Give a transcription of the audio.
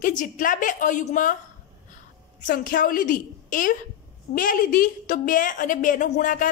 કે જેટલા બે અયુગ્મ સંખ્યાઓ લીધી, એ બે લીધી તો બે અને બેનો ગુણાકાર.